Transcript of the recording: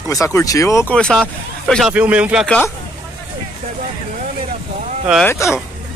Começar a curtir, vou começar. Eu já venho mesmo pra cá. Pega a câmera, pá. É, então.